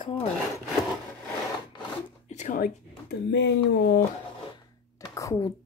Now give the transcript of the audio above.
Car. It's got like the manual, the cool